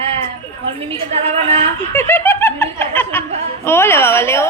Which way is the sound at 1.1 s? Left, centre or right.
Right.